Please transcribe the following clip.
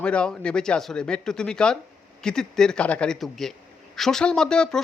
ক্যামেরাও নেমেছে আসরে। মেট্রো তুমি কার কৃতিত্বের কারাকারি তুঙ্গে। সোশ্যাল মাধ্যমে।